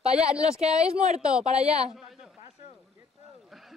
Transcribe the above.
Para allá, los que habéis muerto, para allá.